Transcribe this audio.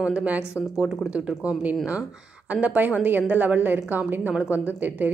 வந்து மேக்ஸ் வந்து போட்டு கொடுத்துக்கிட்டு இருக்கோம் அப்படின்னா அந்த பையன் வந்து எந்த லெவலில் இருக்கான் அப்படின்னு நம்மளுக்கு வந்து.